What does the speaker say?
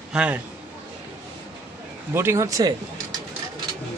হ্যাঁ, বোটিং হচ্ছে।